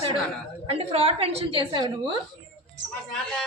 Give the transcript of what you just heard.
అంటే fraud pension చేసావు నువ్వు.